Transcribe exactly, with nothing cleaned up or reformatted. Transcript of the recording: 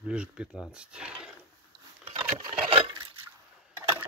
Ближе к пятнадцати.